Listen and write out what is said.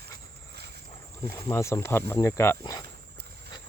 มาสัมผัสบรรยากาศ